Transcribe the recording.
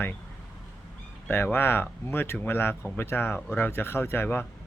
แต่ว่าเมื่อถึงเวลาของพระเจ้าเราจะเข้าใจว่า